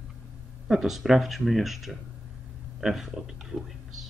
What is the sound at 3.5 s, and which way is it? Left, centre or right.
Speech, right.